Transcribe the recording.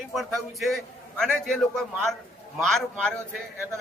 પણ થયું છે અને જે લોકોએ માર માર્યો છે એ.